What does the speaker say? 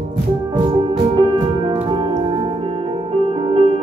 (no speech)